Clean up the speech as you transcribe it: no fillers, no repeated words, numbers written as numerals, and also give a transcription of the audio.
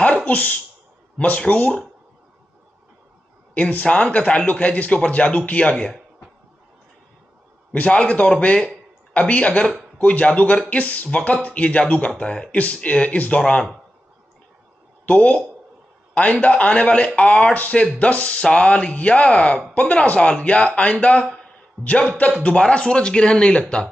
हर उस मसहूर इंसान का ताल्लुक है जिसके ऊपर जादू किया गया। मिसाल के तौर पे अभी अगर कोई जादूगर इस वक्त ये जादू करता है इस दौरान, तो आइंदा आने वाले 8 से 10 साल या 15 साल या आइंदा जब तक दोबारा सूरज ग्रहण नहीं लगता।